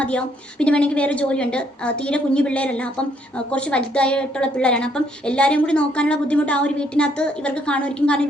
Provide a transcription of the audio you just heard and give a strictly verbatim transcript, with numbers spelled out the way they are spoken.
മതിയാവും. പിന്നെ വേണമെങ്കിൽ വേറെ ജോലിയുണ്ട്. തീരെ കുഞ്ഞു പിള്ളേരല്ല, അപ്പം കുറച്ച് വലുതായിട്ടുള്ള പിള്ളേരാണ്. അപ്പം എല്ലാവരെയും കൂടി നോക്കാനുള്ള ബുദ്ധിമുട്ട് ആ ഒരു വീട്ടിനകത്ത് ഇവർക്ക് കാണുമായിരിക്കും. കാരണം.